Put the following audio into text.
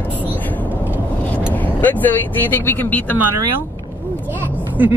Look, Zoe, do you think we can beat the monorail? Ooh, yes.